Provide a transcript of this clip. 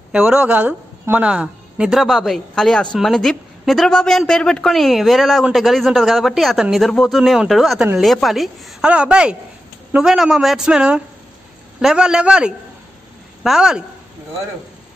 ఎవరో కాదు, మన నిద్రబాబాయ్ అలియాస్ మణిదీప్. నిద్రబాబాయ్ అని పేరు పెట్టుకొని వేరేలాగా ఉంటే గలీజ్ ఉంటుంది కాబట్టి అతను నిద్రపోతూనే ఉంటాడు, అతన్ని లేపాలి. హలో అబ్బాయి, నువ్వేనా మా బ్యాట్స్మెన్? లేవాలి లేవాలి, రావాలి.